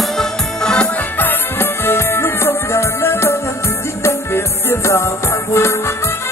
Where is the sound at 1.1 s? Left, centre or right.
Left.